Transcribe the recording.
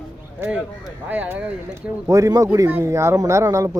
பொறுமையாக குடி, நீ அரை மணி நேரம் ஆனாலும்.